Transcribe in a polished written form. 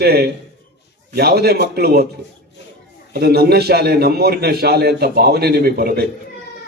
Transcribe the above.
ಯಾವುದೇ ಮಕ್ಕಳು ಓದ್ಲು, ಅದು ನನ್ನ ಶಾಲೆ, ನಮ್ಮೂರಿನ ಶಾಲೆ ಅಂತ ಭಾವನೆ ನಿಮಗೆ ಬರಬೇಕು.